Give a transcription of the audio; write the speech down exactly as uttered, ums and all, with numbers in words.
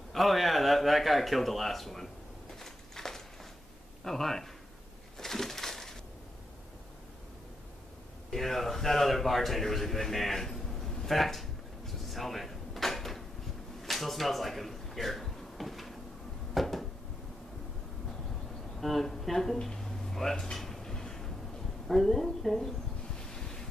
Oh yeah, that, that guy killed the last one. Oh, hi. You know, that other bartender was a good man. In fact, this was his helmet. Still smells like him. Here. Uh, Captain? What? Are they okay?